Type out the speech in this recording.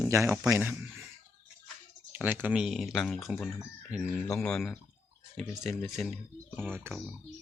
ย้ายออกไปนะครับ อะไรก็มีรังอยู่ข้างบนครับ เห็นร่องรอยไหมครับ นี่เป็นเส้นเป็นเส้นครับร่องรอยเก่ามัน